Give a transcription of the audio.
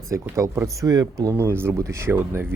Цей котел працює. Планую зробити ще одне.